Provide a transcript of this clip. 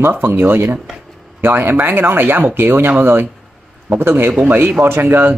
Móp phần nhựa vậy đó. Rồi em bán cái nón này giá 1 triệu nha mọi người. Một cái thương hiệu của Mỹ, Bontrager.